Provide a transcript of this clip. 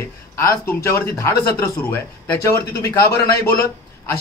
आज तुमच्यावरती धाडसत्र सुरू आहे, त्याच्यावरती तुम्ही का बरं नाही बोलत?